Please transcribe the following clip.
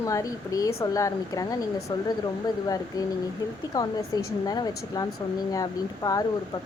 மாதிரி இப்படியே சொல்ல ஆரம்பிக்கிறாங்க. நீங்கள் சொல்கிறது ரொம்ப இதுவாக இருக்குது, நீங்கள் ஹெல்த்தி கான்வர்சேஷன் தானே வச்சுக்கலான்னு சொன்னீங்க அப்படின்ட்டு பாரு ஒரு பக்கம்.